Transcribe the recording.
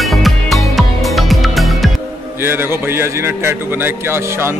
ये देखो भैया जी ने टैटू बनाए, क्या शानदार।